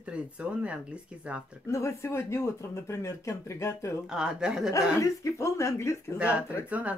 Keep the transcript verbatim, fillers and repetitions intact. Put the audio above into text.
Традиционный английский завтрак. Ну вот сегодня утром, например, Кен приготовил. А, да, да, да. Английский, полный английский Да, завтрак. Традиционный.